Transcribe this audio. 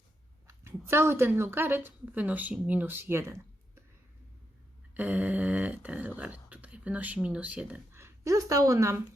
Cały ten logarytm wynosi minus 1. Ten logarytm tutaj wynosi minus 1. I zostało nam